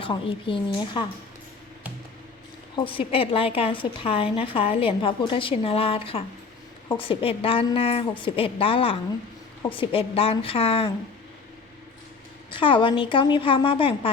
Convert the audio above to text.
ของ EP นี้ค่ะ 61 รายการสุดท้ายนะคะ เหรียญพระพุทธชินราชค่ะ 61 ด้านหน้า 61 ด้านหลัง 61 ด้านข้าง ค่ะ วันนี้ก็มีพระมาแบ่งปัน